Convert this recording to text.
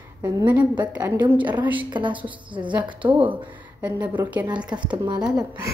ምንም በቃ እንዲሁም ጭራሽ class ውስጥ ዘግቶ እነ ብሩኬን አልከፍትም አላለም።